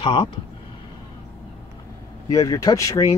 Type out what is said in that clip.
Top. You have your touchscreen.